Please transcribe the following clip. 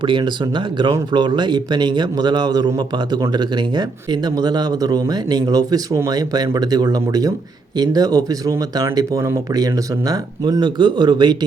அப்படின்னு சொன்னால் கிரவுண்ட் ஃப்ளோரில் இப்போ நீங்கள் முதலாவது ரூமை பார்த்து கொண்டிருக்கிறீங்க. இந்த முதலாவது ரூமை நீங்கள் ஆஃபீஸ் ரூமாயும் பயன்படுத்தி கொள்ள முடியும். இந்த ஆஃபீஸ் ரூமை தாண்டி போனோம் அப்படின்னு சொன்னால் முன்னுக்கு ஒரு வெயிட்டிங்.